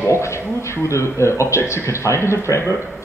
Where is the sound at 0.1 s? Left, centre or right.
Left.